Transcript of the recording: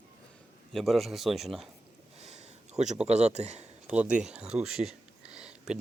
Лівобережна Херсонщина. Хочу показати плоди груші під